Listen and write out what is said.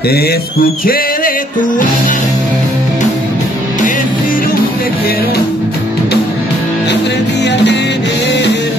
Escuché de tu alma decir un te quiero, aprendí a tener.